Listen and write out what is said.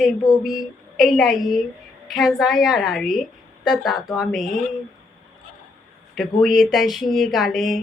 ချိန်ပိုပြီးအိပ်လိုက်ရင်ခံစားရတာတွေသက်သာသွားမယ်။တကိုယ်ရေသန့်ရှင်းရေးကလည်း။